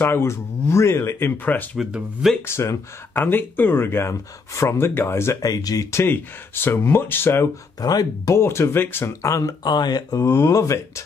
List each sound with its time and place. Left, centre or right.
0.0 s speech: left
1.4 s speech: left
2.4 s speech: left
3.3 s speech: left
5.4 s speech: left
6.0 s speech: left
7.8 s speech: left
8.3 s speech: left
9.2 s speech: left
9.7 s speech: left
10.2 s speech: left